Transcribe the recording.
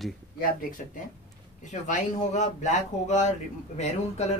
ये आप देख सकते हैं, इसमें वाइन होगा, ब्लैक होगा, मैरून कलर।